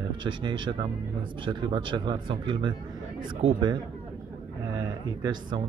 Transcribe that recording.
Wcześniejsze tam sprzed chyba 3 lat są filmy z Kuby i też są.